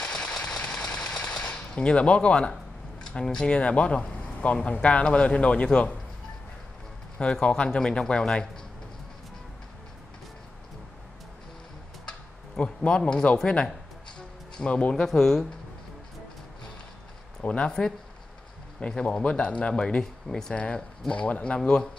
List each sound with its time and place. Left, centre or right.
0.0 s sewing machine: centre
3.0 s speech: centre
7.2 s speech: centre
12.1 s a sound: left
13.4 s speech: centre
15.0 s speech: centre
17.4 s speech: left; by 20.5 s centre
20.5 s speech: left